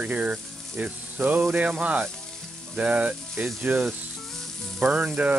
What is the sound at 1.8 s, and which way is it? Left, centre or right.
Speech, right.